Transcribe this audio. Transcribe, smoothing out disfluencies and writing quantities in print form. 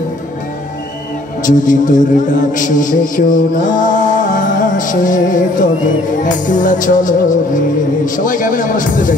যদি তোর ডাক শুনে কেউ না আসে তবে একলা চলো রে। সবাই গাবেন, আমরা শুনতে চাই।